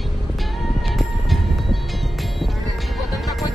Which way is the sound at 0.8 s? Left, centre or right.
Centre.